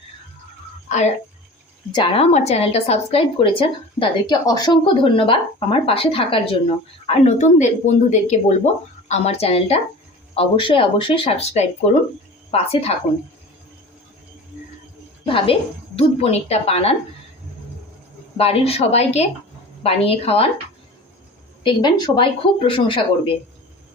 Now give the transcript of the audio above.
আর যারা আমার চ্যানেলটা সাবস্ক্রাইব করেছেন তাদেরকে অসংখ্য ধন্যবাদ আমার পাশে থাকার জন্য। আর নতুন বন্ধুদেরকে বলবো, আমার চ্যানেলটা অবশ্যই অবশ্যই সাবস্ক্রাইব করুন, পাশে থাকুন। ভাবে দুধ পনিরটা বানান, বাড়ির সবাইকে বানিয়ে খাওয়ান, দেখবেন সবাই খুব প্রশংসা করবে।